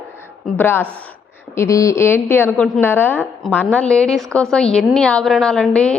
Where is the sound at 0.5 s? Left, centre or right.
Centre.